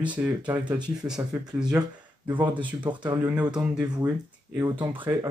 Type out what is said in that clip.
C'est caritatif et ça fait plaisir de voir des supporters lyonnais autant dévoués et autant prêts à